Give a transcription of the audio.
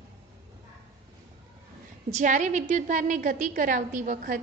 જ્યારે વિદ્યુતભારને ગતિ કરાવતી વખતે.